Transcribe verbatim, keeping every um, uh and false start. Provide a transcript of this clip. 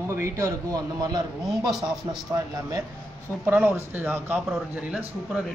ரொம்ப வெயிட்டாக இருக்கும் அந்த மாதிரிலாம் இருக்கும். ரொம்ப சாஃப்ட்னஸ் தான் எல்லாமே. சூப்பரான ஒரு காப்பர் ஒர்க் ஜரியில் சூப்பராக.